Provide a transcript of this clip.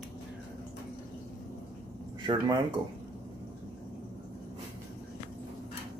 Shirt of my uncle.